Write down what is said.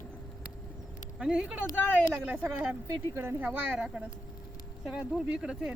आणि इकडं जाळा यायला लागलाय सगळ्या ह्या पेटीकडं आणि ह्या वायराकडं, सगळ्या धूर इकडंच यायला.